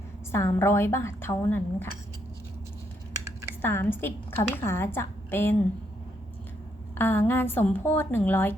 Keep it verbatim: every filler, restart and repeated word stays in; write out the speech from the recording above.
สามร้อย บาทเท่านั้นค่ะ สามสิบ ค่ะพี่ขาจะเป็น งานสมโภชหนึ่งร้อย